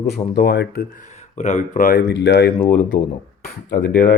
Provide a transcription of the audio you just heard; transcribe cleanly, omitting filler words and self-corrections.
സ്വന്തമായിട്ട് ഒരഭിപ്രായമില്ല എന്ന് പോലും തോന്നും. അതിന്റേതായ.